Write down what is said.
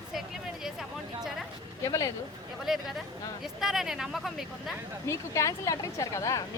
Settlement చేసి amount ఇచ్చారా? ఇవ్వలేదు. ఇవ్వలేదు కదా. ఇస్తారనే నమ్మకం మీకుందా? మీకు క్యాన్సిల్ లెటర్ ఇచ్చారు కదా.